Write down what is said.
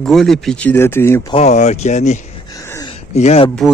گلی پیچیده توی این پارک، یعنی می‌گن بو.